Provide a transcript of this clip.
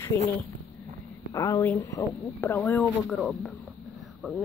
Čini, ali upravo je ovo grob.